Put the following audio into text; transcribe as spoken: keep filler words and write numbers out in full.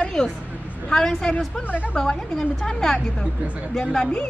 Serius. Hal yang serius pun mereka bawanya dengan bercanda gitu. Dan tadi.